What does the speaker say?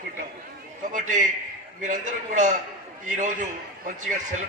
కాబట్టి మీరందరూ కూడా ఈరోజు మంచిగా సెలబ్రేట్.